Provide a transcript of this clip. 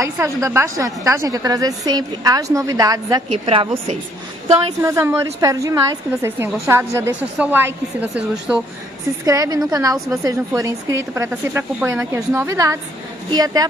Isso ajuda bastante, tá, gente? A trazer sempre as novidades aqui pra vocês. Então é isso, meus amores. Espero demais que vocês tenham gostado. Já deixa seu like se vocês gostou. Se inscreve no canal se vocês não forem inscritos, pra estar sempre acompanhando aqui as novidades. E até a